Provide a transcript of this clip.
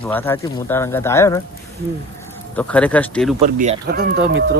વાત સાચી, હું તારા અંગાત આવ્યો ને તો ખરેખર સ્ટેજ ઉપર બેઠો હતો ને તો મિત્રો.